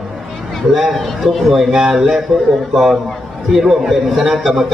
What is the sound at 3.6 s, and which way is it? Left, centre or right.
Speech, centre.